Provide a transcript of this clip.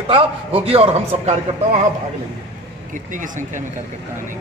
होगी और हम सब कार्यकर्ता वहां भाग लेंगे। कितनी की संख्या में कार्यकर्ता आने?